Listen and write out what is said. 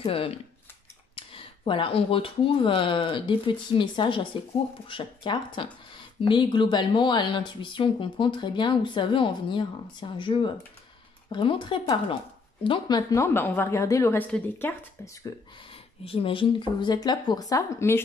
Voilà, on retrouve des petits messages assez courts pour chaque carte. Mais globalement, à l'intuition, on comprend très bien où ça veut en venir. C'est un jeu vraiment très parlant. Donc maintenant, on va regarder le reste des cartes parce que j'imagine que vous êtes là pour ça. Mais je